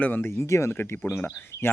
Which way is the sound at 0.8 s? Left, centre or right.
Left.